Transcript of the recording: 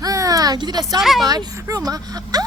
Ha, kita dah sampai rumah.